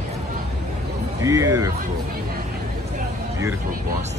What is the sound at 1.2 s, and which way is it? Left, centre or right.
Speech, centre.